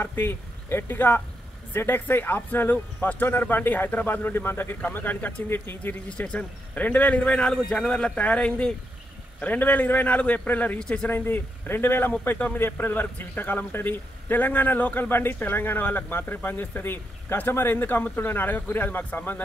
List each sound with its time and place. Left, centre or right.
0.0 s a man's voice: left
6.0 s a man's voice: centre
11.1 s a man's voice: left